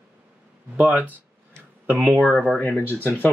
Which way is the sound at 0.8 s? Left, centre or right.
Right.